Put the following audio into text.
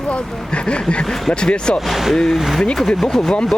Wodą. Znaczy wiesz co, w wyniku wybuchu bomby.